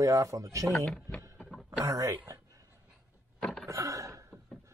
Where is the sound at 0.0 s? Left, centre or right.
Right.